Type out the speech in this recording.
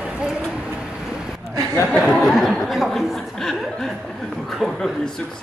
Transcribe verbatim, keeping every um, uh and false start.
Ja, visst. Hon kommer att bli succé.